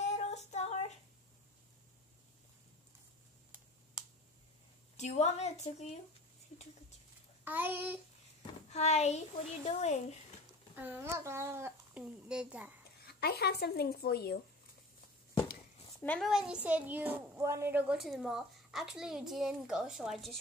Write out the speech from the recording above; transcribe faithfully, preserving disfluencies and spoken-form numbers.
Little star. Do you want me to tickle you? I. Hi, what are you doing? I have something for you. Remember when you said you wanted to go to the mall? Actually, you didn't go, so I just